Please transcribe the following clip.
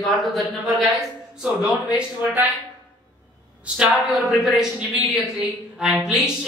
Call to that number, guys. So don't waste your time. Start your preparation immediately and please.